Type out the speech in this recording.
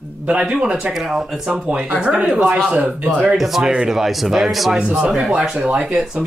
But I do want to check it out at some point. It's kind of divisive. It's very divisive. It's very divisive. It's very divisive. Some people actually like it. Some